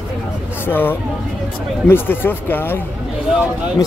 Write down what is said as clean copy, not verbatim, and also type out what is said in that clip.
So, Mr. Tough Guy, Mr.